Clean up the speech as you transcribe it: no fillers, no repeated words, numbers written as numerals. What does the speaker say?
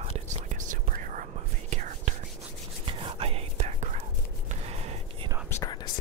It's like a superhero movie character. I hate that crap. You know, I'm starting to see.